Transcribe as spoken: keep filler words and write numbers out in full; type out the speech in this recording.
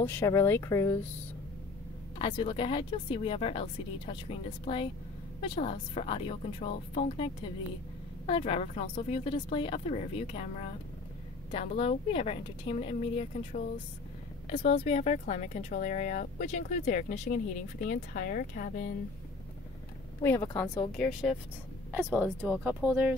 Chevrolet Cruze. As we look ahead, you'll see we have our L C D touchscreen display, which allows for audio control, phone connectivity, and the driver can also view the display of the rear view camera. Down below, we have our entertainment and media controls, as well as we have our climate control area, which includes air conditioning and heating for the entire cabin. We have a console gear shift, as well as dual cup holders.